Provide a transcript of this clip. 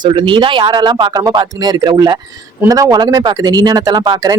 சொல்றது? நீ தான் யாரெல்லாம் பார்க்கணுமோ பார்த்துக்கினே இருக்கிற உள்ள. உன்னதான் உலகமே பாக்குது. நீ என்னத்தெல்லாம் பாக்குற?